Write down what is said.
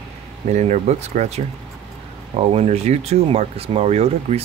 Millionaire Book Scratcher. All winners YouTube, Marcus Mariota, Grease.